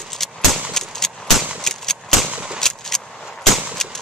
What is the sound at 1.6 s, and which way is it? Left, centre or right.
Gunshot, centre.